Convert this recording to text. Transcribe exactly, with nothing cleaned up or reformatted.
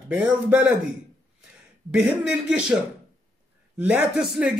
بيض بلدي. بهمني القشر، لا تسلق.